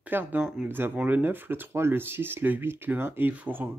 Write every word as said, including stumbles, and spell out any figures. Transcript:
Perdant, nous avons le neuf, le trois, le six, le huit, le un et il faut